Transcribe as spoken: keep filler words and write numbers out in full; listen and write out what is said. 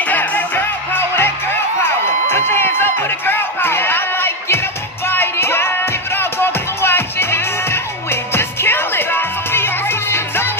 That girl power, that girl power. Put your hands up for the girl power. I like it, I won't fight it. Keep it all going 'cause I'm watching. And you know it, just kill it. So be embrace it. Number